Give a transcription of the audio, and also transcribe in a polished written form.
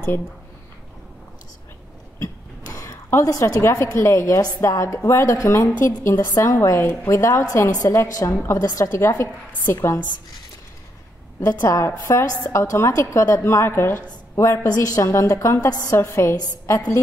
All the stratigraphic layers dug were documented in the same way, without any selection of the stratigraphic sequence. That are, first, automatic coded markers were positioned on the contact surface, at